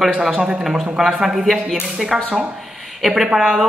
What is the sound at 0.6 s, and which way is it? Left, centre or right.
Speech, centre.